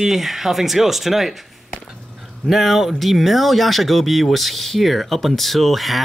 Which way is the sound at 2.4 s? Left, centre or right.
Centre.